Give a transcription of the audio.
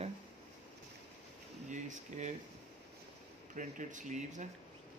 ये इसके printed sleeves हैं।